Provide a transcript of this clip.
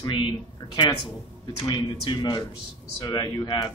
Or cancel between the two motors so that you have